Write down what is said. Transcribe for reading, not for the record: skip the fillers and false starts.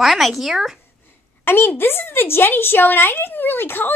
Why am I here? I mean, this is the Jenny Show, and I didn't really call